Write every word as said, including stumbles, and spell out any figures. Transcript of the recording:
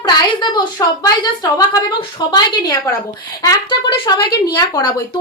Price দেবো, সবাই just অবাক হবে এবং সবাইকে নেওয়া করাবো, একটা করে সবাইকে নেওয়া করাবোই।